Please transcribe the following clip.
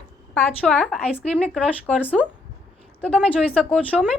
પાછો આ આઈસ્ક્રીમને ક્રશ કરશું. તો તમે જોઈ શકો છો, મેં